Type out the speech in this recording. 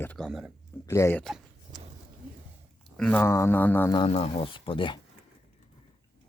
Камери. Клеять. На, господи.